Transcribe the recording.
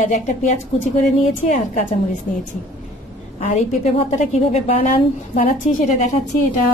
একটা পেঁয়াজ কুচি করে নিয়েছি আর কাঁচামরিচ নিয়েছি। আর এই পেঁপে ভর্তাটা কিভাবে বানাচ্ছি সেটা দেখাচ্ছি। এটা